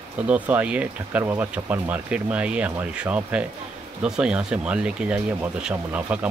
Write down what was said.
तो दोस्तों आइए ठक्कर बाबा चप्पल मार्केट में आइए, हमारी शॉप है दोस्तों, यहाँ से माल लेके जाइए, बहुत अच्छा मुनाफा।